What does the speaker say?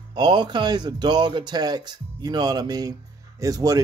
All kinds of dog attacks, you know what I mean, is what it